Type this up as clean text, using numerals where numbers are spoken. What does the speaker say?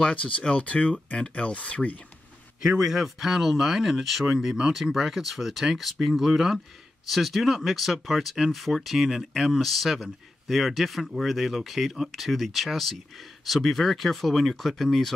Flats, it's L2 and L3. Here we have panel 9, and it's showing the mounting brackets for the tanks being glued on. It says, do not mix up parts N14 and M7. They are different where they locate to the chassis. So be very careful when you're clipping these.